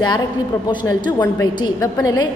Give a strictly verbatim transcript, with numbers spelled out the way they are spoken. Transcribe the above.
Directly proportional to one by T. வெப்பநிலை.